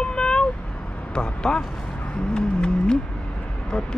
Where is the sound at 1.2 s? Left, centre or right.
Centre.